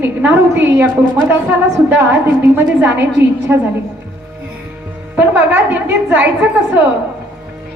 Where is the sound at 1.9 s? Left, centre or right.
Right.